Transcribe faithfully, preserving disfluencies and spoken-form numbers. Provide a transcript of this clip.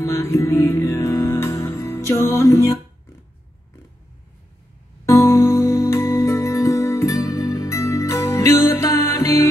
Mãi nghĩa cho nhau. Đưa ta đi.